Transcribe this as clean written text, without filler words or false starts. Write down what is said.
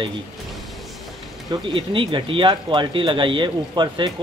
क्योंकि इतनी घटिया क्वालिटी लगाई है, ऊपर से।